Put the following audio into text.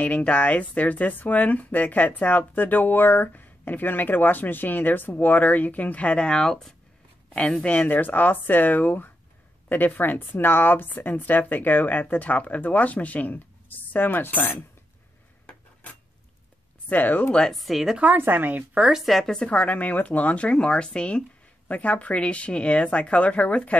Dies. There's this one that cuts out the door, and if you want to make it a washing machine, there's water you can cut out. And then there's also the different knobs and stuff that go at the top of the washing machine. So much fun. So let's see the cards I made. First up is a card I made with Laundry Marcy. Look how pretty she is. I colored her with